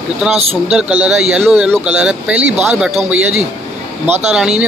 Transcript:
कितना सुंदर कलर है, yellow yellow colour है। पहली बार बैठा हूँ भैया जी, माता रानी ने।